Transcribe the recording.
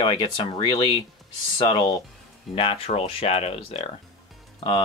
I get some really subtle natural shadows there.